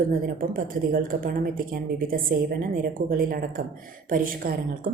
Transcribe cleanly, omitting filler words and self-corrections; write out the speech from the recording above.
ന്നതിനൊപ്പം പദ്ധതികൾക്ക് പണമെത്തിക്കാൻ വിവിധ സേവന നിരക്കുകളിലടക്കം പരിഷ്കാരങ്ങൾക്കും.